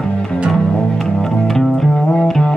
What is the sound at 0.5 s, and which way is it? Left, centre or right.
Music, centre.